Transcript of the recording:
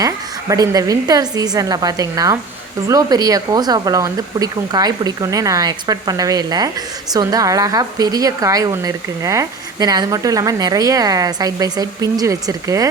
But இந்த winter சீசனில் பார்த்திங்கன்னா இவ்வளோ பெரிய கோசா பழம் வந்து பிடிக்கும், காய் பிடிக்கும்னே நான் எக்ஸ்பெக்ட் பண்ணவே இல்லை. ஸோ வந்து அழகாக பெரிய காய் ஒன்று இருக்குங்க. தென் அது மட்டும் இல்லாமல் நிறைய side by side பிஞ்சு வச்சுருக்கு.